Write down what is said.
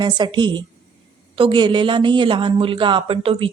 तो गेलेला नाही आहे लहान मुलगा, पण तो.